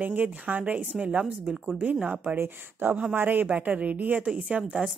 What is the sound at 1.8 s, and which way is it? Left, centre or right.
Speech, right.